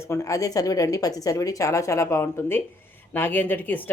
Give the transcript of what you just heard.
అదే చలివిడి అండి, పచ్చి చలివిడి చాలా చాలా బాగుంటుంది. నాగేంద్రుడికి ఇష్టం.